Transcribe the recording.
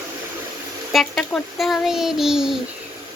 একটা করতে হবে রেডি।